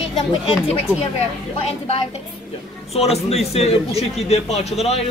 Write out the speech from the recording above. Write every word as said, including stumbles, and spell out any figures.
Them with antibacterial or antibiotics. Sonrasında ise bu şekilde parçalara.